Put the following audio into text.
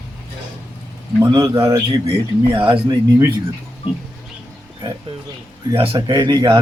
मनोजदादाची भेट मी आज नाही, नेहमीच घेतो. काय म्हणजे असं काही नाही की आज.